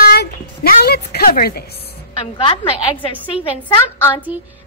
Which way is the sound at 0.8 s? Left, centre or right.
Left.